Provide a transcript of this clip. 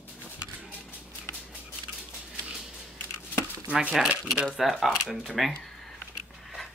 My cat does that often to me.